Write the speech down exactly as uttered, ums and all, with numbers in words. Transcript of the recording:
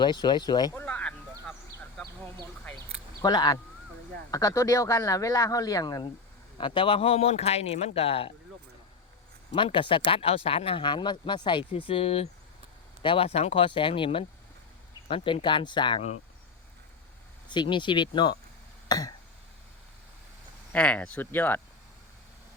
วยสวยสวย คนละอันบอกครับอันกับฮอร์โมนไข่ คนละอัน คนละอย่าง อ่ะก็ตัวเดียวกันล่ะเวลาเฮาเลี้ยงนั่นอ่ะแต่ว่าฮอร์โมนไข่นี่มันก็ อยู่ในร่มเลยเหรอ มันก็สกัดเอาสารอาหารมามาใส่ซื่อๆแต่ว่าสังเคราะห์แสงนี่มัน มันเป็นการสั่งสิ่งมีชีวิตเนาะ แหมสุดยอด